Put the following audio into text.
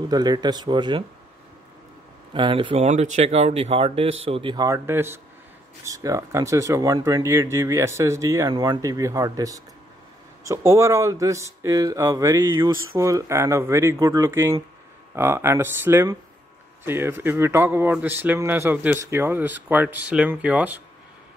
The latest version. And if you want to check out the hard disk, so the hard disk consists of 128 GB SSD and 1 TB hard disk. So overall, this is a very useful and a very good looking and a slim. See, if we talk about the slimness of this kiosk, it's quite slim kiosk.